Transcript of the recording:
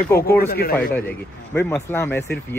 Cocoa और उसकी fight हो जाएगी। भाई मसला हमें सिर्फ ये।